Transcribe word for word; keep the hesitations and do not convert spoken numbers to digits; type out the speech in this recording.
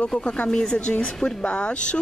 Colocou com a camisa jeans por baixo.